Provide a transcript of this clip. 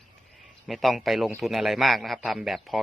ไม่ต้องไปลงทุนอะไรมากนะครับทำแบบพอ